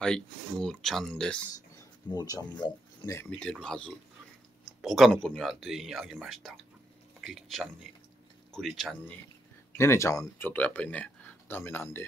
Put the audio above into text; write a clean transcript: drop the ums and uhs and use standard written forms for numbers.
はい、むーちゃんです。むーちゃんもね、見てるはず。他の子には全員あげました。キキちゃんに、クリちゃんに、ねねちゃんはちょっとやっぱりね、ダメなんで。